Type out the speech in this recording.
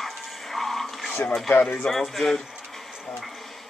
Shit, my battery's almost dead. Oh.